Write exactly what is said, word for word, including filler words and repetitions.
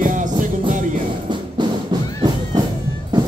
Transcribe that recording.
Secundaria.